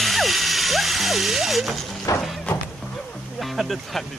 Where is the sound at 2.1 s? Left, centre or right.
Left.